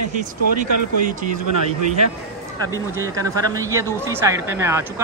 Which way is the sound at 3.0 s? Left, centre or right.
Centre.